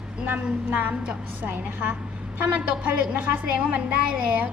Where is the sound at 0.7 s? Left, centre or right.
Right.